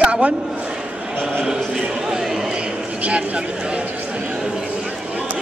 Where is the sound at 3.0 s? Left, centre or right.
Right.